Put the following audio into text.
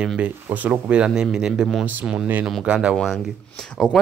Osobola okubeera n'emirembe mu nsi muno eno, muganda wange.